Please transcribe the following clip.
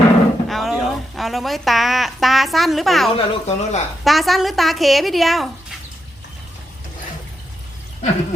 เอาเอาเราไว้ตาสั้นหรือเปล่า ตรงนู้นล่ะลูกตรงนู้นล่ะ ตาสั้นหรือตาเขพี่เดียว